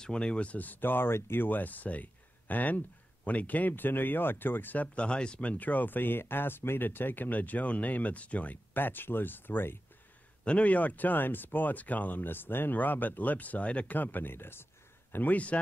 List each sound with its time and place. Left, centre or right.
0.0 s speech: centre; by 9.8 s left
10.4 s a man's voice: centre